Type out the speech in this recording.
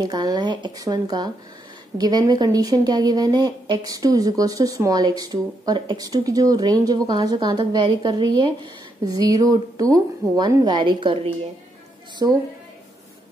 निकालना है x1 का। गिवन में कंडीशन क्या गिवन है, x2 is equals to small x2, और x2 की जो रेंज है वो कहाँ से कहाँ तक वेरी कर रही है, 0 to 1 very कर रही है। सो।